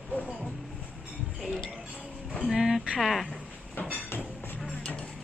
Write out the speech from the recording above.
มาค่ะ